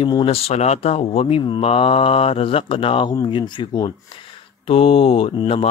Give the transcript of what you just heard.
अस्सलाता व मिम्मा रज़क़नाहुम युनफ़िकून। तो नमाज।